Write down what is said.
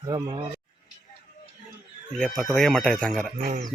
ಇಲ್ಲೇ ಪಕ್ಕದಾಗೆ ಮಠ ಐತೆ ಹಂಗಾರೆ.